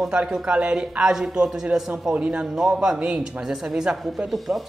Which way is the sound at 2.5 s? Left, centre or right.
Centre.